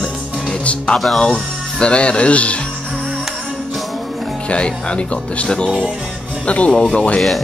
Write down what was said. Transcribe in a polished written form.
It's Abel Ferreras. Okay, and you've got this little logo here.